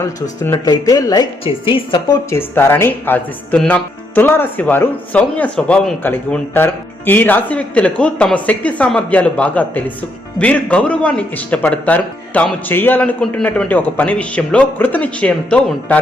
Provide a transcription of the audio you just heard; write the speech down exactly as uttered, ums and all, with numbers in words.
చూస్తున్నట్లయితే లైక్ చేసి సపోర్ట్ చేస్తారని ఆశిస్తున్నాం. తులారాశి వారు సౌమ్య స్వభావం కలిగి ఉంటారు. ఈ రాశి వ్యక్తులకు తమ శక్తి సామర్థ్యాలు బాగా తెలుసు. వీరు గౌరవాన్ని ఇష్టపడతారు. తాము చేయాలనుకుంటున్నటువంటి ఒక పని విషయంలో కృతనిశ్చయంతో ఉంటారు.